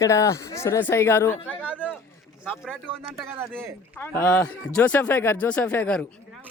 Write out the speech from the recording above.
ఇక్కడ సురేష్ అయ్య గారు, జోసెఫ్ అయ్య గారు.